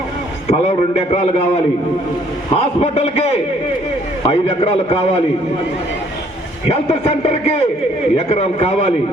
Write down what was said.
స్థలం 2 ఎకరాలు కావాలి, హాస్పిటల్కి 5 ఎకరాలు కావాలి, హెల్త్ సెంటర్కి ఎకరాలు కావాలి.